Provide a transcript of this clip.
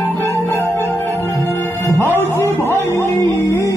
भौजी भैली।